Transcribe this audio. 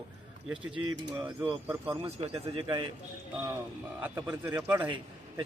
STची जो परफॉर्मन्स किंवा त्याचं जे काय आत्तापर्यंत रेकॉर्ड आहे.